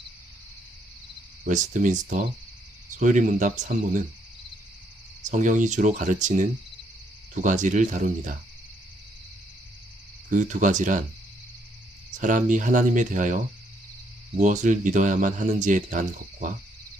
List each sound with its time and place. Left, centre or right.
1.5 s speech: right
5.3 s speech: right
10.2 s speech: right
12.2 s speech: right